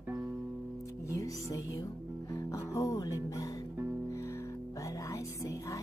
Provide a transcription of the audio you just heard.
You say you a holy man, but I say I.